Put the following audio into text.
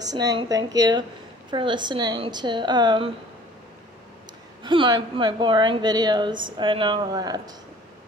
Listening. Thank you for listening to my boring videos. I know that.